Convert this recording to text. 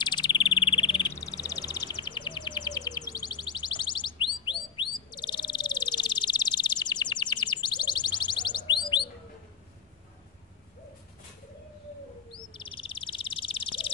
(no speech)